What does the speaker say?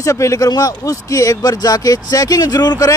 से अपील करूंगा उसकी एक बार जाके चेकिंग जरूर करें।